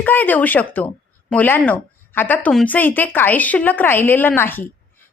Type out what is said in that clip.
काय देऊ शकतो? मुलांनो, आता तुमचं इथे काहीच शिल्लक राहिलेलं नाही.